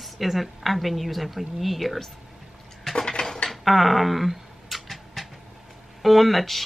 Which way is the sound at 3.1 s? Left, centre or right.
Left.